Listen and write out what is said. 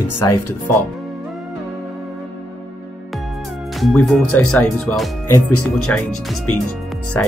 Been saved to the file. With autosave as well, every single change is being saved.